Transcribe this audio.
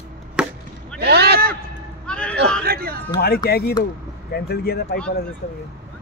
तुम्हारी क्या की तो कैंसिल किया था पाइप वाला सिस्टम ये।